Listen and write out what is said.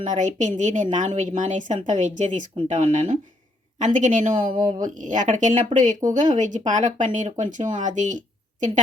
అయిపోయింది. నేను non veg మానేసి అంతా వెజ్జే తీసుకుంటా ఉన్నాను. అందుకే నేను అక్కడికి వెళ్ళినప్పుడు ఎక్కువగా వెజ్ పాలక్ పన్నీర్ కొంచెం అది తింటా.